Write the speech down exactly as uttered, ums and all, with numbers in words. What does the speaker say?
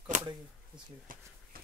कपड़े की, इसलिए।